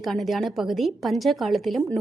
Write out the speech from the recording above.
தியான பகுதி பஞ்ச காலத்திலும்.